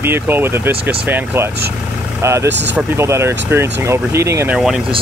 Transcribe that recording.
Vehicle with a viscous fan clutch. This is for people that are experiencing overheating and they're wanting to